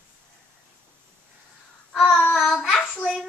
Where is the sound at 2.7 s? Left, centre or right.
Left.